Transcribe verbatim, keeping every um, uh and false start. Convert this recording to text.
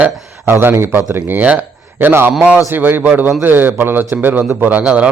அதுதான் நீங்கள் பார்த்துருக்கீங்க. ஏன்னா அமாவாசை வழிபாடு வந்து பல லட்சம் பேர் வந்து போகிறாங்க. அதனால்.